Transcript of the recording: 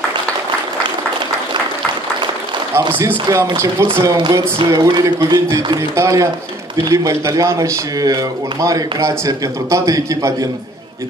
Am zis că am început să învăț unele cuvinte din Italia, din limba italiană și un mare grație pentru toată echipa din